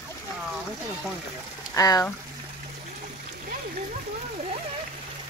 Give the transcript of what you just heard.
Oh, we couldn't point it. Oh. Hey, there's nothing over there.